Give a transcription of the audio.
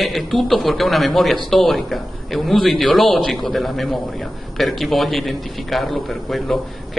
È tutto fuorché una memoria storica, è un uso ideologico della memoria, per chi voglia identificarlo per quello che